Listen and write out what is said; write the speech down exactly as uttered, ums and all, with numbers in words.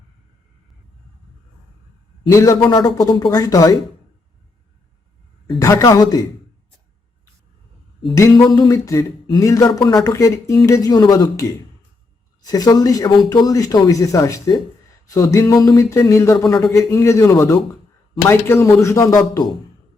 নীলদর্পণ নাটক প্রথম প্রকাশিত হয় ঢাকা হতে। দীনবন্ধু মিত্রের নীলদর্পণ নাটকের ইংরেজি অনুবাদক কে? ছেচল্লিশ এবং চল্লিশতম বিসিএসে আসছে। সো দীনবন্ধু মিত্রের নীলদর্পণ নাটকের ইংরেজি অনুবাদক মাইকেল মধুসূদন দত্ত।